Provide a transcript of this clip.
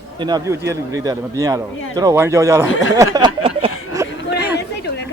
အင်တာဗျူးကြည့်ရလူပရိသတ်လည်းမပြင်းရတော့ဘူးကျွန်တော်ဝိုင်းပြောကြတော့ ကိုယ်တိုင်လည်းစိတ်တူလည်း။